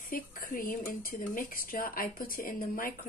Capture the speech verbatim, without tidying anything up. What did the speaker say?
Thick cream into the mixture. I put it in the microwave.